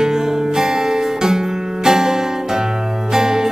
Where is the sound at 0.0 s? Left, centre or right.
Centre.